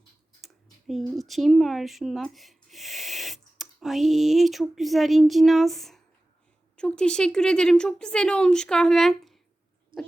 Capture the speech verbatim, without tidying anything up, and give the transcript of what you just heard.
Ay, içeyim bari şundan. Ay çok güzel İncinaz. Çok teşekkür ederim. Çok güzel olmuş kahven.